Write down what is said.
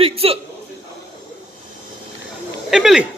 Pizza. Hey, Billy.